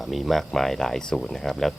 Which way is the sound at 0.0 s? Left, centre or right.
Centre.